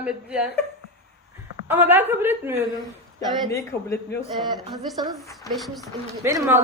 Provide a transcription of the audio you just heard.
Diyen. Ama ben kabul etmiyorum. Evet. Ya neyi kabul etmiyorsan. Hazırsanız 5. Benim.